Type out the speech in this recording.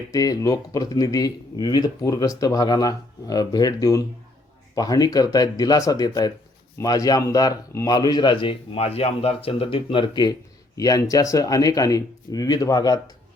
ते लोकप्रतिनिधी विविध पूरग्रस्त भागांना भेट देऊन पाहणी करतायत, दिलासा देत आहेत. माजी आमदार मालोजीराजे, माजी आमदार चंद्रदीप नरके यांच्यासह अनेकांनी विविध भागात.